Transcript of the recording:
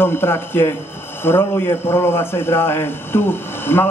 Trakte roluje po rolovacej dráhe tu v